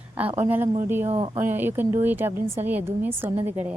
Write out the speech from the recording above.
உன்னால் முடியும், you can do it அப்படின்னு சொல்லி எதுவுமே சொன்னது கிடையாது.